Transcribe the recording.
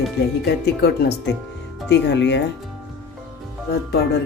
घेतली, ही काय तिखट नसते, ती घालूया. हळद पावडर.